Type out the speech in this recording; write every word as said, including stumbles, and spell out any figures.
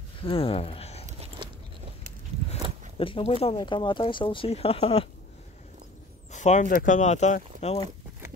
Ah. Dites-le moi dans les commentaires, ça aussi. Farm de commentaires. Ah ouais.